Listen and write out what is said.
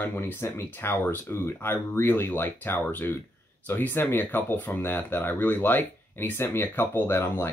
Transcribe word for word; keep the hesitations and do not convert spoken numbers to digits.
When he sent me Tauer's Oud. I really like Tauer's Oud. So he sent me a couple from that that I really like, and he sent me a couple that I'm like,